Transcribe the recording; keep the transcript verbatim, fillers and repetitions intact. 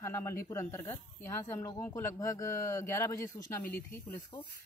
थाना मल्हीपुर अंतर्गत यहाँ से हम लोगों को लगभग ग्यारह बजे सूचना मिली थी पुलिस को।